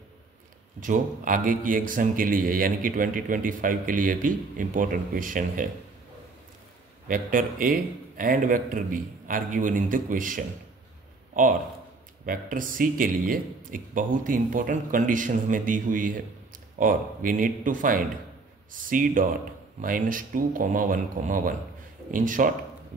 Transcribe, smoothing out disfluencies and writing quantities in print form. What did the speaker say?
जो आगे की एग्जाम के लिए यानी कि 2025 के लिए भी इम्पोर्टेंट क्वेश्चन है। Vector A and vector B are given in the question और वेक्टर C के लिए एक बहुत ही इंपॉर्टेंट कंडीशन हमें दी हुई है और we need to find C dot -2, 1, 1. In short,